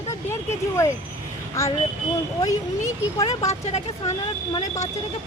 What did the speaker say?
1.5 KG wait. আর ওই উনি কি করে বাচ্চাটাকে স্নানের, মানে বাচ্চাটাকে।